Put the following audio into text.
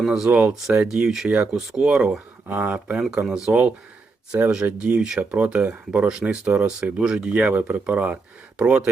Назол – це діючий як у скору, а пенконазол – це вже діюча проти борошнистої роси. Дуже дієвий препарат. Проти